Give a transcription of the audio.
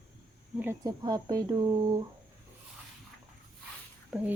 เดี๋ยวเราจะพาไปดู ไป